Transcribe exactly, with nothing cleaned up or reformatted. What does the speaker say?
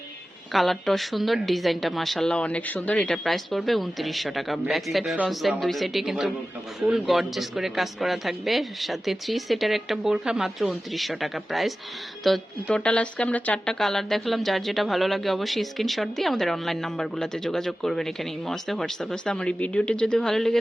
কালারটাও সুন্দর, ডিজাইনটা মাশাল্লাহ অনেক সুন্দর। এটা প্রাইস পড়বে উনত্রিশশো টাকা। Back side, front side দুই সাইডে কিন্তু ফুল গর্জেস করে কাজ করা থাকবে। সাথে থ্রি সেটের একটা বোরখা, মাত্র উনত্রিশশো টাকা প্রাইস। তো টোটাল আজকে আমরা চারটা কালার দেখালাম। যার যেটা ভালো লাগে অবশ্যই স্ক্রিনশট দিয়ে আমাদের অনলাইন নাম্বারগুলোতে যোগাযোগ করবেন। এখানে ইমো আছে, হোয়াটসঅ্যাপ আছে। আমার এই ভিডিওটি যদি ভালো লেগে